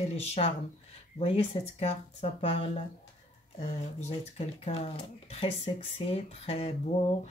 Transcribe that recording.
Les charmes. Vous voyez cette carte, ça parle. Vous êtes quelqu'un très sexy, très beau.